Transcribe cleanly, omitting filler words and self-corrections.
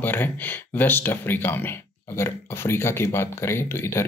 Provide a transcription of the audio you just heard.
पर है? Waste Africa में। अगर अफ्रीका की बात करें तो इधर।